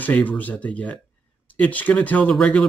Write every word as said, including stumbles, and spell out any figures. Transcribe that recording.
Favors that they get. It's gonna tell the regular